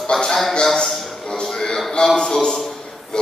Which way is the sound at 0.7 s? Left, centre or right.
Centre.